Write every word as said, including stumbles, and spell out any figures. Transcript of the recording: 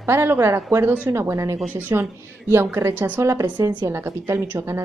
para lograr acuerdos y una buena negociación, y aunque rechazó la presencia en la capital michoacana.